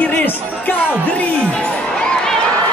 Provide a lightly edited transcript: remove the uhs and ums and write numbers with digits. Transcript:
Hier is K3.